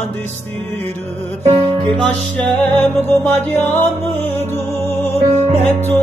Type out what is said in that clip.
Destino che la scema come chiami tu e tu.